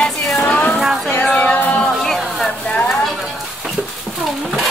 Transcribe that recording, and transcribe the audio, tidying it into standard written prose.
안녕하세요. 안녕하세요. 예, 감사합니다.